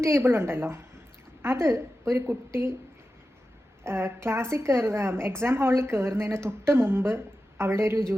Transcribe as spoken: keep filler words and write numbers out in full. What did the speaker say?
Table ഉണ്ടല്ലോ, അത് ഒരു കുട്ടി ക്ലാസ്സിൽ കയറുന്ന, എക്സാം ഹാളിൽ കയറുന്നതിന് തൊട്ട് മുമ്പ് അവളുടെ ഒരു.